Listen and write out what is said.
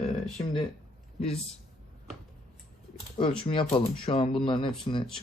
Şimdi biz ölçüm yapalım. Şu an bunların hepsini.